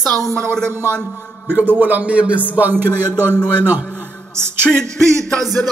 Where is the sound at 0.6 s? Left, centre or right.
Right.